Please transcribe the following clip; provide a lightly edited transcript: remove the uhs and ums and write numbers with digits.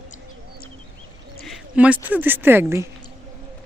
मस्तच दिसते अगदी.